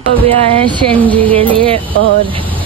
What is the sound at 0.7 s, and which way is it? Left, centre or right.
Speech, centre.